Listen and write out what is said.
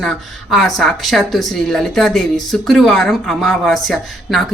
ఆ సాక్షాత్తు శ్రీ లలితాదేవి శుక్రవారం అమావాస్య నాకు.